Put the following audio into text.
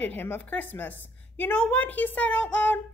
Him of Christmas. "You know what?" he said out loud.